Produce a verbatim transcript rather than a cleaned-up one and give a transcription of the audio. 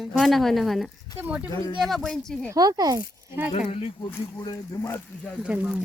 हो ना, हो ना, हो ना. ते मोठी मुलगी आहे बा बहीणची हे. हो काय, हा काय. धरली कोठी पुढे भीमा तुझ्या जन्म.